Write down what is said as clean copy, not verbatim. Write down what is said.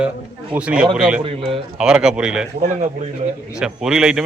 பூசணிக்காய் பொரியல், அவரைக்காய் பொரியல், புடலங்காய் பொரியல். சார் பொரியல் ஐட்டம்.